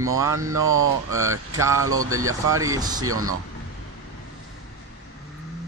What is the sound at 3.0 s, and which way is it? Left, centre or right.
Speech, right.